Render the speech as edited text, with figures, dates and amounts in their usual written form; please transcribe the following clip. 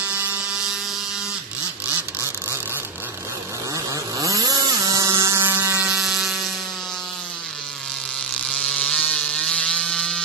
(no speech)